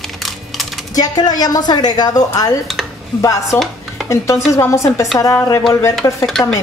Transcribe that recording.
Ya que lo hayamos agregado al vaso, entonces vamos a empezar a revolver perfectamente.